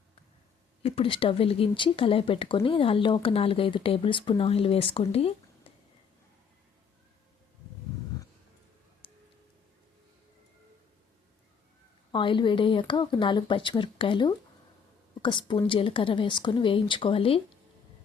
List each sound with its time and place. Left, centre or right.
0.8 s speech: left
9.0 s a sound: left
12.1 s speech: centre